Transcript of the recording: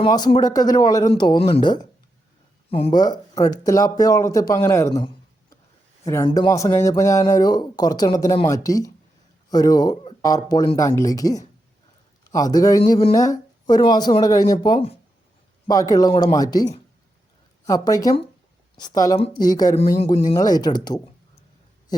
മാസം കൂടെയൊക്കെ ഇതിൽ വളരും തോന്നുന്നുണ്ട്. മുമ്പ് റെഡ് തിലാപ്പിയ വളർത്തിയപ്പോൾ അങ്ങനെയായിരുന്നു. 2 മാസം കഴിഞ്ഞപ്പോൾ ഞാനൊരു കുറച്ചെണ്ണത്തിനെ മാറ്റി ഒരു ടാർപോളിൻ ടാങ്കിലേക്ക്. അത് കഴിഞ്ഞ് പിന്നെ ഒരു മാസം കൂടെ കഴിഞ്ഞപ്പോൾ ബാക്കിയുള്ളതും കൂടെ മാറ്റി. അപ്പോഴേക്കും സ്ഥലം ഈ കരിമീൻ കുഞ്ഞുങ്ങൾ ഏറ്റെടുത്തു.